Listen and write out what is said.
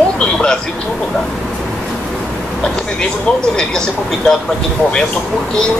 Mundo e o Brasil tinham mudado. Aquele livro não deveria ser publicado naquele momento, porque eu